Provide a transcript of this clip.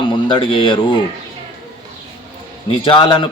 ముందడుగేయరు. నిజాలను.